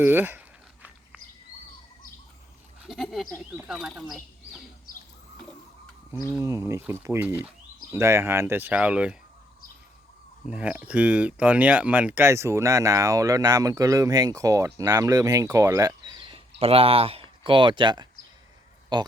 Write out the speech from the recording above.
อ คุณเข้ามาทำไม นี่คุณปุ้ยได้อาหารแต่เช้าเลยนะฮะ คือตอนเนี้ยมันใกล้สู่หน้าหนาว แล้วน้ำมันก็เริ่มแห้งขอด น้ำเริ่มแห้งขอดแล้ว ปลาก็จะออก